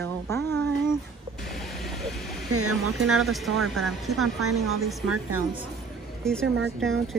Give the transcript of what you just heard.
Bye. Okay, I'm walking out of the store, but I keep on finding all these markdowns. These are marked down to